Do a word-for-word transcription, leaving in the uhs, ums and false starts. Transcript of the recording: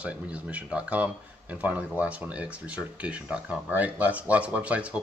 Munoz Mission dot com, and finally the last one, A X three certification dot com. All right, lots, lots of websites. Hope